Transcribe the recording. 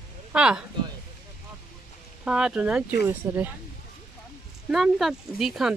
ཕར་འགྲོ་ན་སྐྱིད་པོ་ཡོད་ས་རེད། གནམ་ད་འདི་ཁང་།